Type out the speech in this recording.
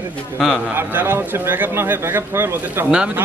হ্যাঁ। আর যারা হচ্ছে ব্যাকআপ না হয় ব্যাকআপ হয় ওদেরটা না, আমি তো।